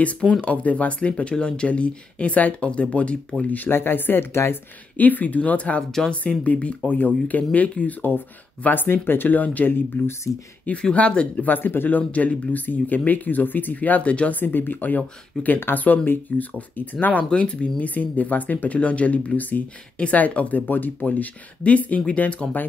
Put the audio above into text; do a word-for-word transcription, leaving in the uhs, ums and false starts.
A spoon of the Vaseline petroleum jelly inside of the body polish. Like I said, guys, if you do not have Johnson baby oil, you can make use of Vaseline petroleum jelly blue sea. If you have the Vaseline petroleum jelly blue sea, you can make use of it. If you have the Johnson baby oil, you can as well make use of it. Now I'm going to be mixing the Vaseline petroleum jelly blue sea inside of the body polish. These ingredients combined